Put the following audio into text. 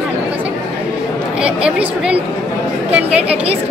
100%. Every student can get at least.